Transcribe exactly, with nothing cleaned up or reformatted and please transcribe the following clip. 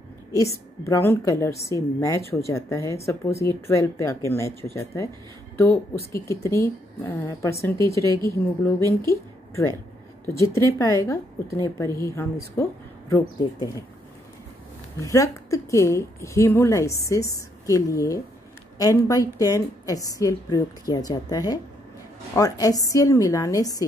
इस brown colour से match हो जाता है, सपोज़ ये ट्वेल्व पे आके मैच हो जाता है, तो उसकी कितनी परसेंटेज रहेगी हीमोग्लोबिन की, ट्वेल्व। तो जितने पे आएगा उतने पर ही हम इसको रोक देते हैं। रक्त के हीमोलाइसिस के लिए N by ten H C L प्रयुक्त किया जाता है और H C L मिलाने से।